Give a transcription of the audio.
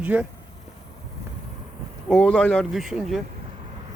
O olaylar düşünce.